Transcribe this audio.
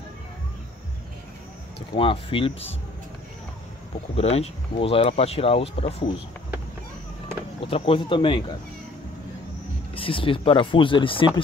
Isso aqui é uma Phillips um pouco grande. Vou usar ela para tirar os parafusos. Outra coisa também, cara. Esses parafusos, eles sempre